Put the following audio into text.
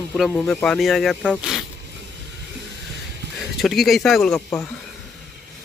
पूरा मुंह में पानी आ गया था। छुटकी कैसा है गोलगप्पा?